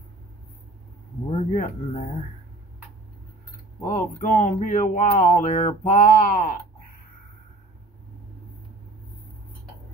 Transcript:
We're getting there. Well, it's gonna be a while there, Pop.